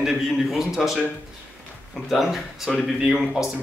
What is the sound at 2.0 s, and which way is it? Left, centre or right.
Speech, centre.